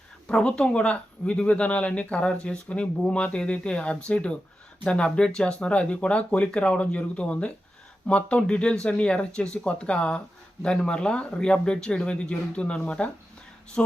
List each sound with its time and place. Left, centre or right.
0.3 s speech: centre